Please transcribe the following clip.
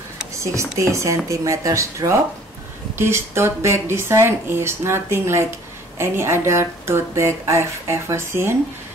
60 centimeters drop. This tote bag design is nothing like any other tote bag I've ever seen.